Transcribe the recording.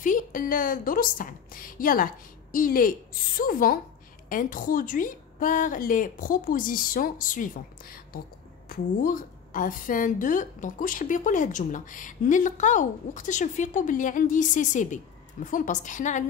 في الدروس تاعنا. يلا، il est souvent introduit par les propositions suivantes. Donc pour, afin de. Donc واش حب يقول هاد الجملة؟ نلقاو وقتاش نفيقوا باللي عندي CCB، مفهوم؟ Parce que حنا عندنا.